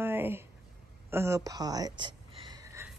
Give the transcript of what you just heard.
A pot.